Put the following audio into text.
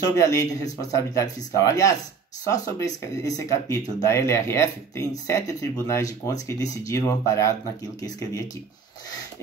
Sobre a Lei de Responsabilidade Fiscal. Aliás, só sobre esse capítulo da LRF, tem 7 tribunais de contas que decidiram amparado naquilo que eu escrevi aqui.